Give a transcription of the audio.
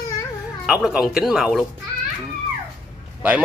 Ốc nó còn kính màu luôn.